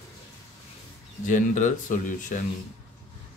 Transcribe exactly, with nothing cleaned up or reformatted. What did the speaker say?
General solution.